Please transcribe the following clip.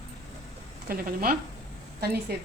கொஞ்சம் கொஞ்சமாக தண்ணி சேர்த்து.